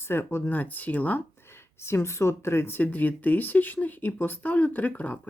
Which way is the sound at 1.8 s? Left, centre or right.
Left.